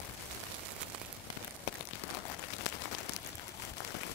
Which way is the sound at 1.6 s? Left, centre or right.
Left.